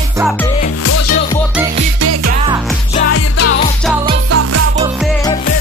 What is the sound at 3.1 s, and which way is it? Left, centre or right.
Music, left.